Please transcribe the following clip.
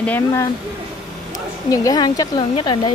Đem những cái hàng chất lượng nhất ở đây.